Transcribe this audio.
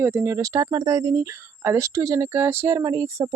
ಇವತ್ತಿನ video start ಮಾಡ್ತಾ ಇದ್ದೀನಿ. ಆದಷ್ಟು ಜನಕ್ಕೆ ಶೇರ್ ಮಾಡಿ, ಸಪೋರ್ಟ್.